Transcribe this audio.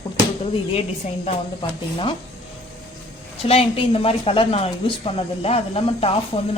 கொடுத்துருக்கிறது இதே டிசைன் தான் வந்து பார்த்தீங்கன்னா. ஆக்சுவலாக என்கிட்ட இந்த மாதிரி கலர் நான் யூஸ் பண்ணதில்லை. அது இல்லாமல் டாப் வந்து.